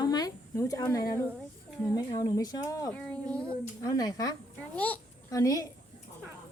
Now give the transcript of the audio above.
เอาไหมหนูจะเอาไหนล่ะลูก หนูไม่เอา หนูไม่ชอบ เอานี้ เอาไหนคะ เอานี้ เอานี้